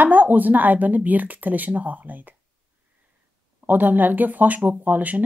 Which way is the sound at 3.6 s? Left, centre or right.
Right.